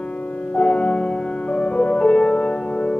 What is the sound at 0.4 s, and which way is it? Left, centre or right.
Music, centre.